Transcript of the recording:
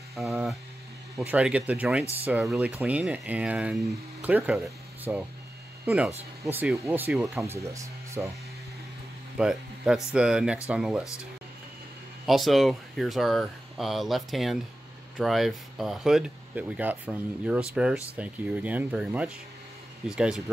We'll try to get the joints really clean and clear coat it. So who knows? We'll see. We'll see what comes of this. So, but that's the next on the list. Also, here's our left-hand drive hood that we got from Eurospares. Thank you again very much. These guys are great.